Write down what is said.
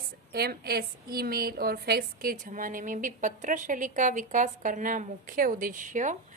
SMS, email और fax के जमाने में भी पत्र शैली का विकास करना मुख्य उद्देश्य।